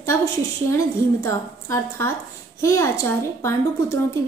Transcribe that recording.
तव शिष्येण धीमता। अर्थात हे आचार्य, पांडुपुत्रों के।